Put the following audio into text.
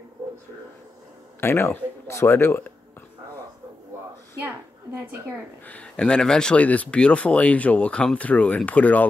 I know. That's why I do it. Yeah, and then I take care of it. And then eventually this beautiful angel will come through and put it all.